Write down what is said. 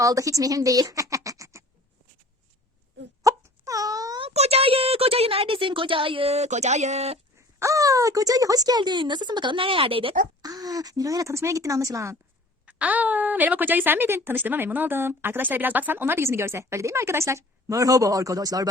Oldu, hiç mühim değil. Hop. Aa, kocayı, kocayı neredesin kocayı, kocayı? Aa, kocayı hoş geldin. Nasılsın bakalım, nerelerdeydin? Aa, Nilo'yla tanışmaya gittin anlaşılan. Aa, merhaba kocayı, sen miydin? Tanıştığıma memnun oldum. Arkadaşlara biraz baksan onlar da yüzünü görse. Öyle değil mi arkadaşlar? Merhaba arkadaşlar.